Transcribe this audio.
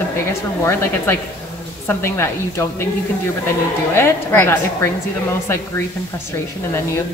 The biggest reward, like it's like something that you don't think you can do, but then you do it, or that it brings you the most like grief and frustration, and then you.